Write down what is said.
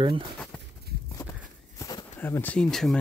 I haven't seen too many.